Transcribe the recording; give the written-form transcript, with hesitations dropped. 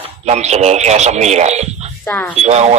นำเสนอแค่ซ้ำนี้แหละ จ้า คิดว่างว